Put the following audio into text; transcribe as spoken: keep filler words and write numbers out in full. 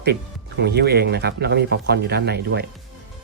ติดหูหิ้วเองนะครับ แล้วก็มีป๊อปคอร์นอยู่ด้านในด้วย